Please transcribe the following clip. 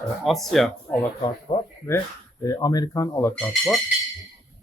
Asya alakart var ve Amerikan alakart var.